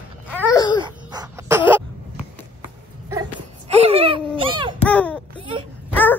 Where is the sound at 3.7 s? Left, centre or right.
Right.